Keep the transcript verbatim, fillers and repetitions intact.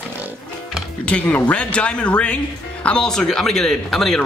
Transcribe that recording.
You're taking a red diamond ring? I'm also, I'm gonna get a, I'm gonna get a